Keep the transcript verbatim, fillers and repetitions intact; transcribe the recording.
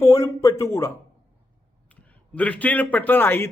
പോലും പെട്ടുകൂടാ. ദൃഷ്ടിയിൽ പെട്ടതായി.